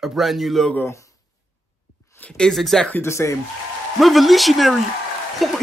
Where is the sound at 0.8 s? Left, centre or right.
Left.